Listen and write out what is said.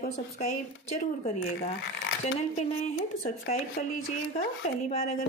और सब्सक्राइब जरूर करिएगा। चैनल पे नए हैं तो सब्सक्राइब कर लीजिएगा। पहली बार अगर।